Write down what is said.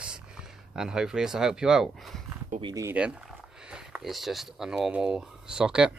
And hopefully this will help you out. What we'll be needing is just a normal socket.